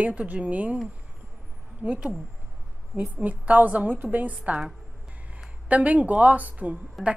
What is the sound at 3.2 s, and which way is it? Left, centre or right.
A woman's voice, right.